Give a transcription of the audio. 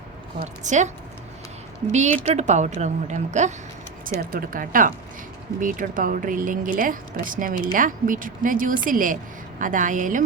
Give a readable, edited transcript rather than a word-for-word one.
കുറച്ച് ബീട്രൂട്ട് പൗഡറും കൂടി നമുക്ക് ചേർത്ത് കൊടുക്കാം കേട്ടോ. ബീട്രൂട്ട് പൗഡർ ഇല്ലെങ്കിൽ പ്രശ്നമില്ല, ബീട്രൂട്ടിന്റെ ജ്യൂസില്ലേ അതായാലും.